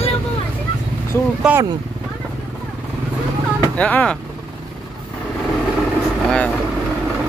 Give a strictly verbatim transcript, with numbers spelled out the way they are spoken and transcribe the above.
Sultan. Ya. Ah.